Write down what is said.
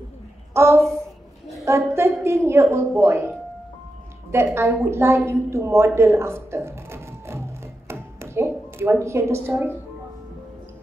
Of a 13-year-old boy that I would like you to model after. Okay, you want to hear the story?